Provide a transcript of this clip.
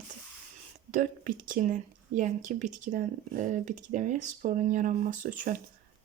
4 bitkinin, yəni ki, bitki deməyə sporun yaranması üçün.